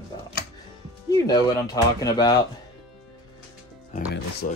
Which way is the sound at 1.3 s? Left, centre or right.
Centre.